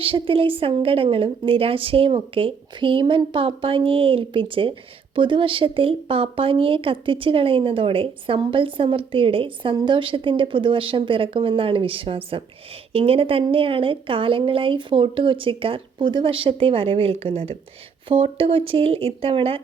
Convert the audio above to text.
വർഷത്തിലെ സങ്കടങ്ങളും നിരാശയുമൊക്കെ ഭീമൻ പാപ്പാഞ്ഞിയെ ഏൽപ്പിച്ച് പുതുവർഷത്തിൽ പാപ്പാഞ്ഞിയെ കത്തിച്ചു കളയുന്നതോടെ സമ്പൽ സമൃദ്ധിയുടെ സന്തോഷത്തിന്റെ പുതുവർഷം പിറക്കുമെന്നാണ് വിശ്വാസം. ഇങ്ങനെ തന്നെയാണ് കാലങ്ങളായി ഫോർട്ട് കൊച്ചിക്കാർ പുതുവർഷത്തെ വരവേൽക്കുന്നത്. ഫോർട്ട് കൊച്ചിയിൽ ഇത്തവണ.